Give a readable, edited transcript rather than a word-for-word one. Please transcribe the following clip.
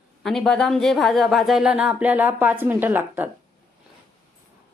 आणि बदाम जे भाजायला ना आपल्याला 5 मिनटं लागतात.